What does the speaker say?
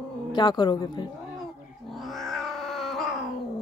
क्या करोगे फिर?